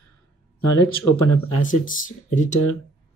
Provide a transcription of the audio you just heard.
Now let's open up assets editor.